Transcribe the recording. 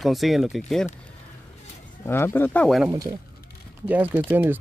Consigue lo que quiere. Ah, pero está bueno, muchacho. Ya es cuestión de